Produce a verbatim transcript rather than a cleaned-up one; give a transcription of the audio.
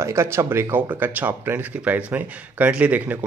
एक अच्छा ब्रेकआउट, एक अच्छा अप ट्रेंड इसकी प्राइस में करंटली देखने को।